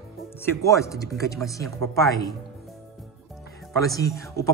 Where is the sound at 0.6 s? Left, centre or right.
Centre.